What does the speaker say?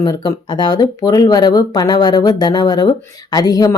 இருக்கும். அதாவது பொருள் வரவு, பண வரவு, தனவரவு அதிகமாக.